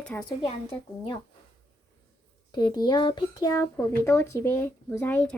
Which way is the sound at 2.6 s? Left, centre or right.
Centre.